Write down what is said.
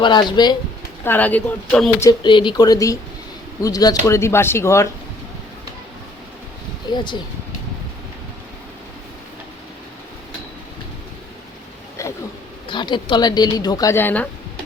আবার আসবে, তার আগে ঘর টর মুছে রেডি করে দিই, গুছগাছ করে দিই বাসি ঘর, ঠিক আছে। দেখো খাটের তলায় ডেলি ঢোকা যায় না।